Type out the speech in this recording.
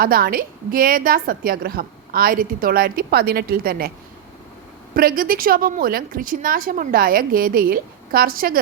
അതാണ് ഖേദ സത്യാഗ്രഹം 1918 തന്നെ. പ്രകൃതിക്ഷോഭം മൂലം കൃഷിനാശമുണ്ടായ ഖേദയിൽ കർഷകർ